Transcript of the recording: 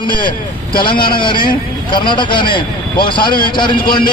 తెలంగాణ కానీ కర్ణాటక కానీ ఒకసారి విచారించుకోండి.